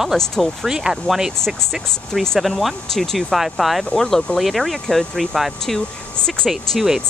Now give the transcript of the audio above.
Call us toll free at 1-866-371-2255 or locally at area code 352-682-86.